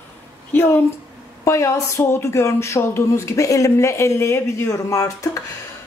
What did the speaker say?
Yağım bayağı soğudu, görmüş olduğunuz gibi elimle elleyebiliyorum artık.